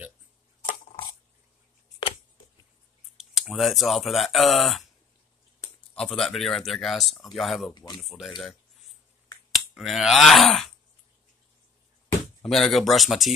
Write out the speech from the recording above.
Well, that's all for that. All for that video right there, guys. Hope y'all have a wonderful day today. I'm gonna go brush my teeth.